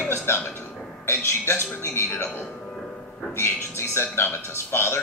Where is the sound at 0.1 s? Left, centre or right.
Left.